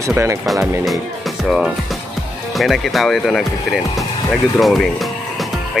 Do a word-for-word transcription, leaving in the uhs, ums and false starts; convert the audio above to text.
So tayo nagpa-laminate. So, may nakita ko dito nagpiprint, nagdo-drawing.